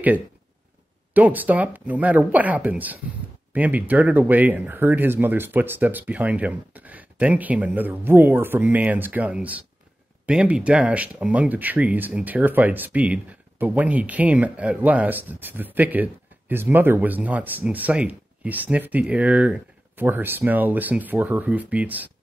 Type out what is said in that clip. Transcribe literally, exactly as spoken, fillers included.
Thicket. Don't stop, no matter what happens. Bambi darted away and heard his mother's footsteps behind him. Then came another roar from man's guns. Bambi dashed among the trees in terrified speed, but when he came at last to the thicket, his mother was not in sight. He sniffed the air for her smell, listened for her hoofbeats.